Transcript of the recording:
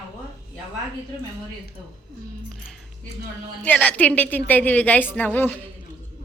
ನಾವು ಯಾವಾಗಿದ್ರು ಮೆಮೊರಿ ಇರ್ತಾವ. ಇದು ನೋಡಿ. ಎಲ್ಲ ತಿಂಡಿ ತಿಂತಾ ಇದೀವಿ ಗೈಸ್ ನಾವು.